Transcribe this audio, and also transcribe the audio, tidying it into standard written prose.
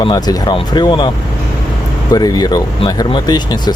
12 грам фріона. Перевірив на герметичність.